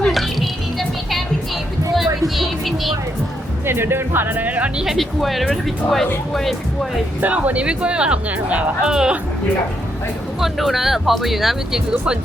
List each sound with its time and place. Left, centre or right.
0.0 s music: centre
2.2 s music: centre
3.7 s speech: right
4.8 s speech: centre
7.2 s speech: right
10.4 s speech: centre